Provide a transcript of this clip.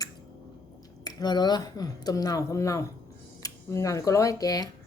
อร่อยอร่อยต้มเน่าต้มเน่า ต้มเน่าก็ร้อยแก